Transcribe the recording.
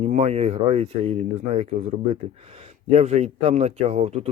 Знімає, грається і не знає, як його зробити. Я вже і там натягував, тут.